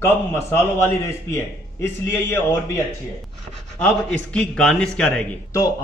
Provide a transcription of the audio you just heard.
कम मसालों वाली रेसिपी है, इसलिए ये और भी अच्छी है। अब इसकी गार्निश क्या रहेगी, तो